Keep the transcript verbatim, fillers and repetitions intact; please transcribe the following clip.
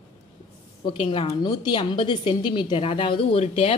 ஓகேங்களா? நூற்றி ஐம்பது சென்டிமீட்டர், அதாவது ஒரு டேப்.